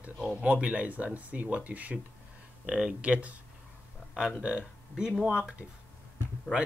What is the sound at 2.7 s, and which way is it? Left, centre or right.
Speech, centre.